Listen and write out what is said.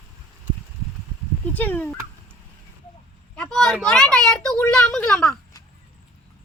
Kitchen. எப்போ ஒரு பரோட்டா எடுத்து உள்ள அமுக்கலாம்பா.